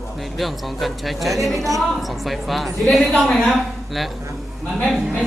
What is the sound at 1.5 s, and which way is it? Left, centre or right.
Speech, right.